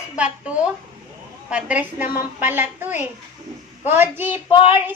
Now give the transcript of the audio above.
Ba to? Padres naman pala to eh. Koji, 4.